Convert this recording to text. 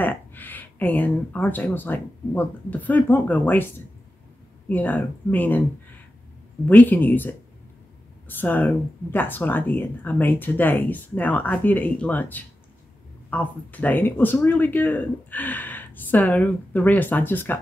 And RJ was like, well, the food won't go wasted, you know, meaning we can use it. So that's what I did. I made today's. Now, I did eat lunch off of today, and it was really good. So the rest, I just got